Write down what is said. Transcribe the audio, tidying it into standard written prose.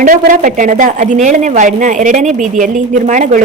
ಪಾಂಡವಪುರ ಪಟ್ಟಣದ 17ನೇ ವಾರ್ಡಿನ 2ನೇ ಬೀದಿಯಲ್ಲಿ ನಿರ್ಮಾಣಗೊಳ್ಳುತ್ತಿರುವ.